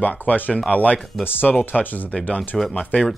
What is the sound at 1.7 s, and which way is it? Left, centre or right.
Speech, left.